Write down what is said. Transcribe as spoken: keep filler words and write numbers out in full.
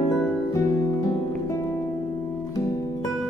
(no speech)